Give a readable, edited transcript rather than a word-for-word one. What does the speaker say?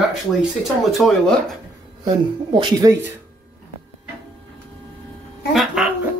Actually sit on the toilet and wash your feet.